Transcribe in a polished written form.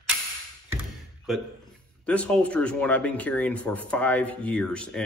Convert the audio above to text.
But this holster is one I've been carrying for 5 years.